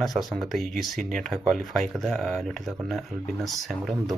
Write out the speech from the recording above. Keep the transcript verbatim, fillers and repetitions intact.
साथ संगे U G C net है क्वालिफाई कदा। नुई ᱫᱚ ᱠᱟᱱᱟ ᱟᱞᱵᱤᱱᱟᱥ ᱦᱮᱢᱵᱨᱚᱢ।